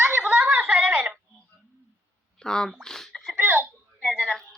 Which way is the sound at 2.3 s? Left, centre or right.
Centre.